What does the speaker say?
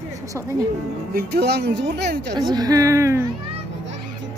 Sao sợ thế nhỉ? Bình thường rút đấy, chả rút.